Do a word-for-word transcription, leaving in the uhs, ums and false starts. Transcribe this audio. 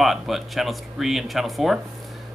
But channel three and channel four.